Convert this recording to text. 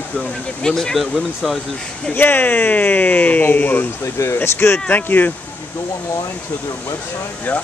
The women's sizes. Yay! The whole works, they do. That's good. Thank you. You go online to their website. Yeah.